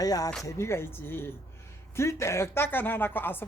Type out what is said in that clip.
야 재미가 있지. 길 떡 닦아놔놓고.